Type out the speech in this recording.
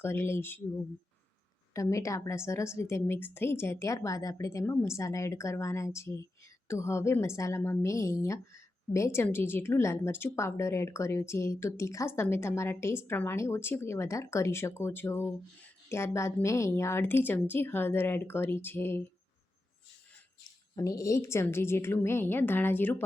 કરી લઈશું. ટમેટાં આપણા સરસ રીતે મિક્સ થઈ જાય ત્યારબાદ આપણે તેમાં મસાલા એડ કરવાના છે. તો હવે મસાલામાં મેં અહીંયા 2 ચમચી જેટલું લાલ મરચું પાવડર એડ કર્યો છે. તો તીખાશ તમે તમારા ટેસ્ટ પ્રમાણે ઓછી કે વધારે કરી શકો છો. ત્યારબાદ મેં અહીંયા અડધી ચમચી હળદર એડ કરી છે અને 1 ચમચી જેટલું મેં અહીંયા ધાણા જીરું.